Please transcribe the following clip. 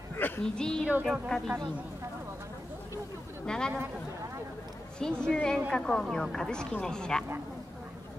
虹色月下美人、長野県信州煙火工業株式会社。